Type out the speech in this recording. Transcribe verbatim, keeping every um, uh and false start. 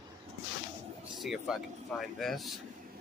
Let's see if I can find this.